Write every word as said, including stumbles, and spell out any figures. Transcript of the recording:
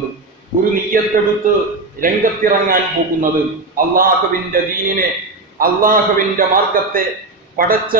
ഒരു നിയ്യത്തെടുത്ത് രംഗത്തിറങ്ങാൻ പോകുന്നത്. അള്ളാഹുവിന്റെ ദീനിനെ, അള്ളാഹുവിന്റെ മാർഗത്തെ പടച്ച